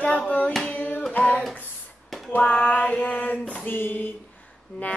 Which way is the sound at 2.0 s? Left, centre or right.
Centre.